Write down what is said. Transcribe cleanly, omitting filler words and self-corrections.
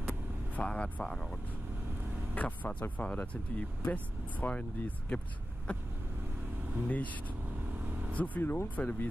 Fahrradfahrer und Kraftfahrzeugfahrer, das sind die besten Freunde, die es gibt. Nicht so viele Unfälle, wie